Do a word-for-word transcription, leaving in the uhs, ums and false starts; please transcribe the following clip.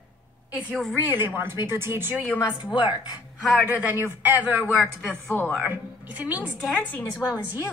If you really want me to teach you, you must work. Harder than you've ever worked before. If it means dancing as well as you.